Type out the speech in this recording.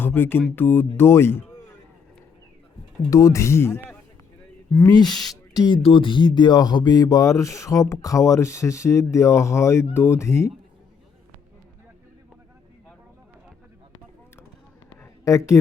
হবে কিন্তু দই, দধি, মিষ্টি দধি দেওয়া হবে। এবার সব খাওয়ার শেষে দেওয়া হয় দধি। একের।